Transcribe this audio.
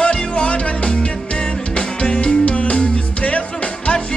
E o ódio, a linha tênue do bem, quando o desprezo a